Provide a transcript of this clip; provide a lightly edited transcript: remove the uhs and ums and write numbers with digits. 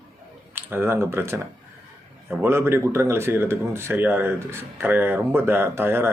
அதுதான் அங்கே பிரச்சனை. எவ்வளோ பெரிய குற்றங்களை செய்கிறதுக்கும் சரியாக ரொம்ப தயாராக.